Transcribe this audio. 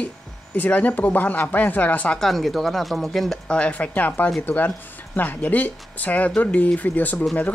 Istilahnya perubahan apa yang saya rasakan gitu kan, atau mungkin efeknya apa gitu kan. Nah, jadi saya tuh di video sebelumnya tuh.